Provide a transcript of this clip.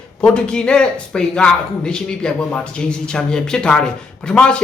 ပေါ်တူဂီနဲ့စပိန်ကအခု Nation League ပြိုင်ပွဲမှာတစ်ကြိမ်စီချန်ပီယံဖြစ်ထားတယ်။ပထမ